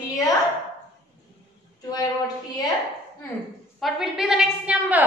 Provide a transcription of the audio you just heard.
Here. 2 I wrote here. What will be the next number?